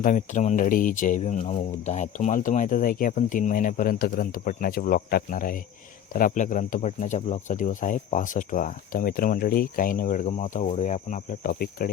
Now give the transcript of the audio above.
आता मित्रमंडळी, जय भीम, नमो बुद्धाय. तुम्हाला तर माहीतच आहे की आपण 3 महिन्यापर्यंत ग्रंथपठणाचे ब्लॉग टाकणार आहे. तर आपल्या ग्रंथपठणाच्या ब्लॉगचा दिवस आहे 65वा. तर मित्रमंडळी, काही न वेळ गमावता वळूया आपण आपल्या टॉपिककडे.